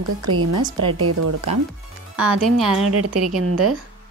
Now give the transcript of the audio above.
നമുക്ക് cream spread ചെയ്ത് കൊടുക്കാം. ആദ്യം ഞാനിവിടെ എടുത്തിരിക്കുന്നത്